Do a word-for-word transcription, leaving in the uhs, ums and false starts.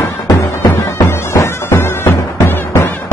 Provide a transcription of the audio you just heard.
(no speech)